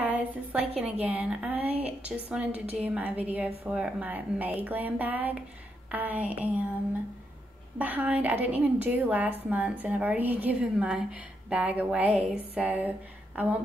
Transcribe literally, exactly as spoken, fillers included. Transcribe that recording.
Guys, it's Lakin again. I just wanted to do my video for my May Glam Bag. I am behind. I didn't even do last month's and I've already given my bag away, so I won't